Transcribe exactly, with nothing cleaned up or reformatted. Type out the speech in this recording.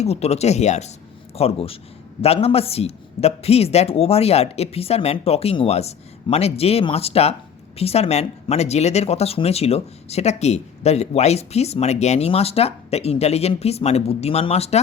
উত্তর হচ্ছে হেয়ার্স, খরগোশ। দাগ number C, the fish that overheard a fisherman talking was, মানে যে মাছটা ফিশারম্যান মানে জেলেদের কথা শুনেছিল সেটা কে? The wise fish মানে জ্ঞানী মাছটা, the intelligent fish মানে বুদ্ধিমান মাছটা।